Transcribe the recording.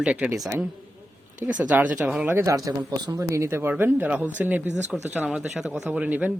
একটা ডিজাইন, ঠিক আছে? যার যেটা ভালো লাগে, যার যেমন পছন্দ নিয়ে নিতে পারবেন। যারা হোলসেল নিয়ে বিজনেস করতে চান আমাদের সাথে কথা বলে নেবেন।